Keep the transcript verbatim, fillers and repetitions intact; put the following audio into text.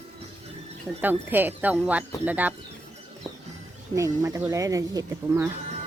เพิ่นต้องแทกต้องวัดระดับ หนึ่งมาแต่พูดแล้วนะเห็ดแต่ผมมา